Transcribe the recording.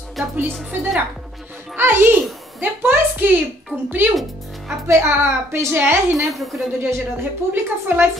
Da Polícia Federal. Aí, depois que cumpriu, a PGR, né, Procuradoria-Geral da República, foi lá e